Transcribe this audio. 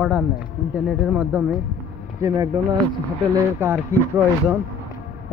Order নেয় ইন্টারনেটের মাধ্যমে যে ম্যাকডোনাল্ডস হোটেলের কার কী প্রয়োজন।